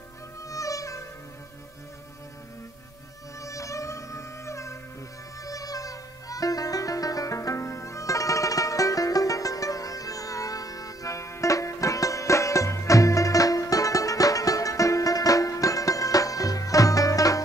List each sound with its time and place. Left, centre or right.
0.4 s music: left
3.3 s music: left
5.4 s music: left